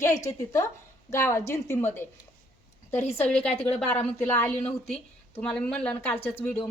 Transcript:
घ्यायचे तिथं गावात जिंतीमध्ये. तर ही सगळी काय तिकडे बारामतीला आली नव्हती. तुम्हाला मी म्हणलं ना कालच्याच व्हिडिओ.